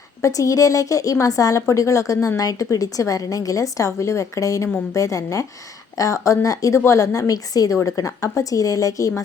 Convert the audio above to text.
അപ്പോൾ ചീരയിലേക്ക് ഈ മസാലപ്പൊടികളൊക്കെ നന്നായിട്ട് പിടിച്ച് വരണമെങ്കിൽ സ്റ്റൗവിൽ വെക്കണതിന് മുമ്പേ തന്നെ ഒന്ന് ഇതുപോലൊന്ന് മിക്സ് ചെയ്ത് കൊടുക്കണം. അപ്പോൾ ചീരയിലേക്ക് ഈ